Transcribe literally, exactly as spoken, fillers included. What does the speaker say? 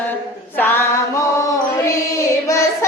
सामोरी बस.